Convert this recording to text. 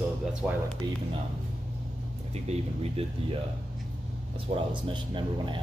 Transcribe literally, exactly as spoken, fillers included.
So that's why, like, they even, um, I think they even redid the, uh, that's what I was mentioning. Remember when I